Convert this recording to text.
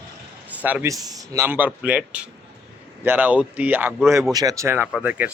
Service number plate, যারা অতি আগ্রহে বসে আছেন আপনাদেরকে।